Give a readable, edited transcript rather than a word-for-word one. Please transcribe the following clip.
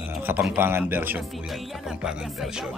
Kapampangan version po yan, Kapampangan version.